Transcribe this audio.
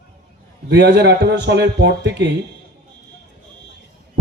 2018 সালের পর থেকেই।